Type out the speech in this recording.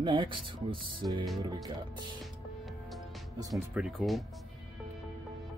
Next, let's see, what do we got? This one's pretty cool.